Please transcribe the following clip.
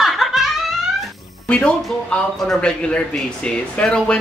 We don't go out on a regular basis, pero when